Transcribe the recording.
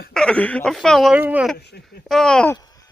I fell over. Oh.